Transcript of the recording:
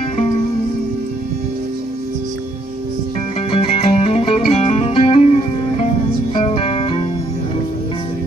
(no speech)